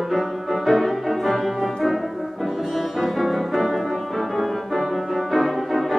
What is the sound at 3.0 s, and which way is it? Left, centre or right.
Music, centre.